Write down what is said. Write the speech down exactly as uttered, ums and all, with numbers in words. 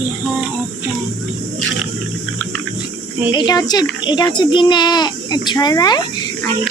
এটা হচ্ছে এটা হচ্ছে দিনে ছয়বার আর।